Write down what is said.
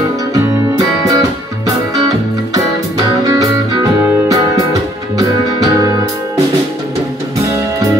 (no speech)